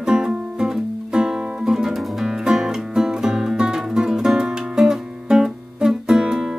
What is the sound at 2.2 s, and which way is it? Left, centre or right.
Music, centre.